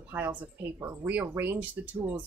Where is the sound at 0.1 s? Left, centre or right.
Right.